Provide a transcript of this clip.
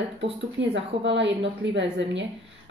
Let postupně zachovala jednotlivé země.